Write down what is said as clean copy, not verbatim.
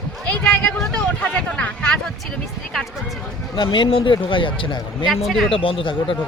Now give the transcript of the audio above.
এই জায়গাগুলোতে ওঠা যেত না, কাজ হচ্ছিল, মিস্ত্রি কাজ করছিল। না, মেন মন্দিরে ঢোকা যাচ্ছে না এখন। মেন মন্দির ওটা বন্ধ থাকে, ওটা।